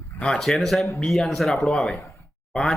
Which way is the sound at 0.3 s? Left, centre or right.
Centre.